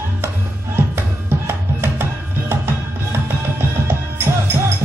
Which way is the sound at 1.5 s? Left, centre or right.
Right.